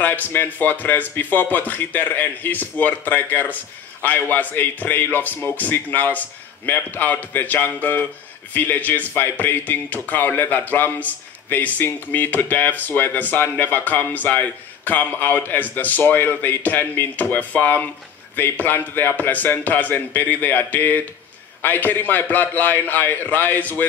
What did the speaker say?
Tribesman fortress before Potgieter and his Voortrekkers, I was a trail of smoke signals, mapped out the jungle, villages vibrating to cow leather drums. They sink me to depths where the sun never comes. I come out as the soil. They turn me into a farm. They plant their placentas and bury their dead. I carry my bloodline. I rise with